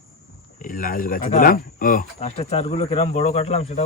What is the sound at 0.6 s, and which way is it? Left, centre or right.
Speech, left.